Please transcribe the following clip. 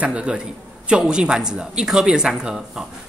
三个个体，就无性繁殖了，一颗变三颗啊。